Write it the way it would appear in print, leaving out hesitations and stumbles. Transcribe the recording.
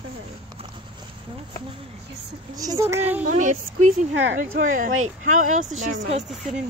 For her. No, it's not. Yes, it is. She's okay. Mommy, it's squeezing her. Victoria, Wait. How else is she supposed to sit in